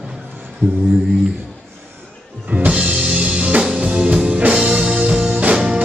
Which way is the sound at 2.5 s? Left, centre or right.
Right.